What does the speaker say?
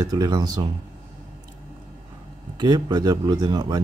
Tulis langsung. Okey, pelajar perlu tengok banyak.